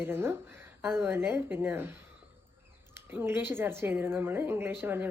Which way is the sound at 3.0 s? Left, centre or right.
Right.